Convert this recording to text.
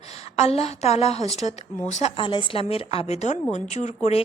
আল্লাহ তাআলা হজরত মুসা আলাইহিস সালামের আবেদন মঞ্জুর করে।